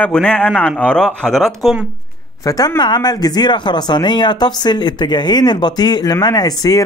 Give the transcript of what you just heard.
بناء عن آراء حضراتكم، فتم عمل جزيرة خرسانية تفصل اتجاهين البطيء لمنع السير.